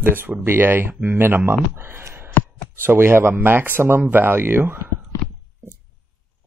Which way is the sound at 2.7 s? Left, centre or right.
Right.